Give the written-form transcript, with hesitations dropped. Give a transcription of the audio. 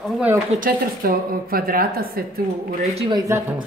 Ovo je oko 400 kvadrata se tu uređiva i zato.